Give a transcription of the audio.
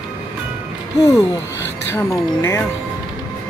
Ooh, come on now.